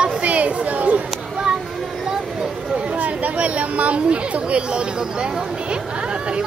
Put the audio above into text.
Appeso. Guarda, quello è un mammut, quello dico bene.